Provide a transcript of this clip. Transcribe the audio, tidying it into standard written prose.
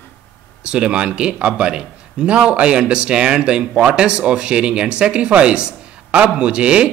Suleman के अब्बा ने। Now I understand the importance of sharing and sacrifice. अब मुझे